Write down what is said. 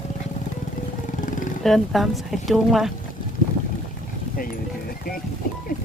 เดินตามสายจูงมา ใช่อยู่